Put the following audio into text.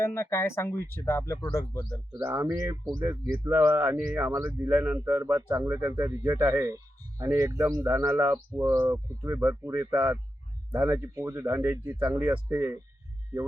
त्यांना काय सांगू इच्छिता आपल्या प्रोडक्ट बद्दल? तर आम्ही पुढे घेतला आणि आम्हाला दिल्यानंतर बा चांगलं त्यांचा रिझल्ट आहे आणि एकदम धानाला फुटवे भरपूर येतात, धानाची पोत धांड्याची चांगली असते.